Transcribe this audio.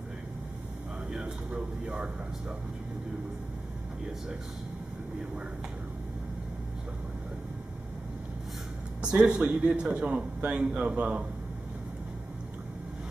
Thing. You know, some real DR kind of stuff that you can do with ESX and VMware and stuff like that. Seriously, you did touch on a thing of.